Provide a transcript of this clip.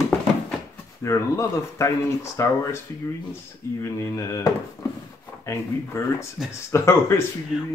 There are a lot of tiny Star Wars figurines, even in Angry Birds Star Wars figurines.